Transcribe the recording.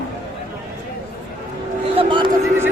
বাচ্চা।